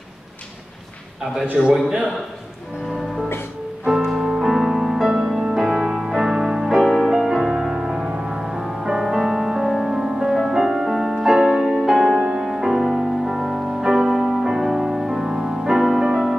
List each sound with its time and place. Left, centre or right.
1.6 s a man's voice: centre
3.8 s music: centre
12.2 s music: right
12.4 s music: centre